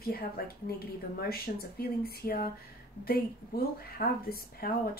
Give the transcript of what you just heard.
If you have like negative emotions or feelings here, they will have this power.